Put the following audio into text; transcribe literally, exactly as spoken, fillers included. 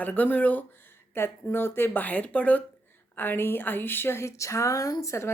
मिळो, त्यातनं ते बाहेर पडोत आणि आयुष्य हे छान सर्व.